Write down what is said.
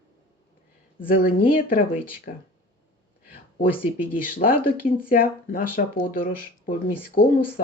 Зеленіє травичка. Ось і підійшла до кінця наша подорож по міському саду.